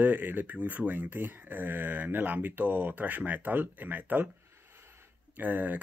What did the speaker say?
E le più influenti nell'ambito thrash metal e metal.